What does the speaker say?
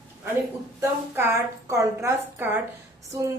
आणि उत्तम काठ, कॉन्ट्रास्ट काठ, सुंदर.